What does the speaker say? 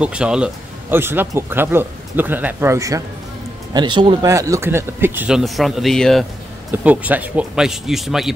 Books are, look. Oh, it's a love book club, look. Looking at that brochure. And it's all about looking at the pictures on the front of the books. That's what used to make you